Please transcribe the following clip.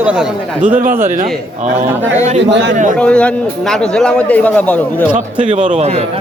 দুধের বাজারই না? মোটামুটি ধরেন নাটোর জেলার মধ্যে এই বাজার বড় দুধের। সব থেকে বড় বাজার।